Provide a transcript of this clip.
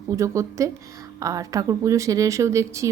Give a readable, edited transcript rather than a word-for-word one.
পুজো করতে। আর ঠাকুর পুজো সেরে এসেও দেখছি।